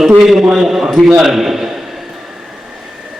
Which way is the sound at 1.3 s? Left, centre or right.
Centre.